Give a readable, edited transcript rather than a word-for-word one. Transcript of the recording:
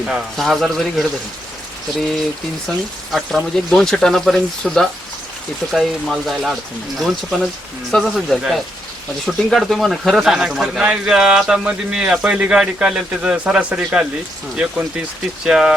6000 जरी घड धरली तरी 3 संग 18 म्हणजे एक 200 टनापर्यंत सुद्धा इथं काही माल जायला अडचण नाही. 200 पण सहजासहजी जाईल. काय म्हणजे शूटिंग काढतोय म्हणा, खरं सांगा तुम्हाला काय. नाही, आता मध्ये मी पहिली गाडी काढली, त्याचं सरासरी काढली 29-30च्या.